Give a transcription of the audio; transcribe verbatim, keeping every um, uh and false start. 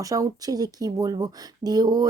মশা উঠছে যে কি বলবো। দিয়ে ও।